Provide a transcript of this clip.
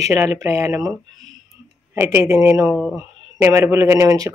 శిష్యురాలి ప్రయాణము. అయితే ఇది నేను మెమరబుల్గానే.